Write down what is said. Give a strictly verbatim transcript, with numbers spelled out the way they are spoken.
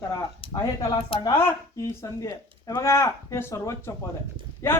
करा आहे. त्याला सांगा की ही संधी आहे. हे बघा, हे सर्वोच्च पद आहे. या.